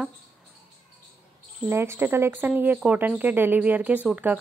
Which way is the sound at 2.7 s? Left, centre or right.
Right.